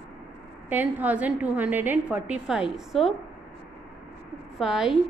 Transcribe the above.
10,245. So 5.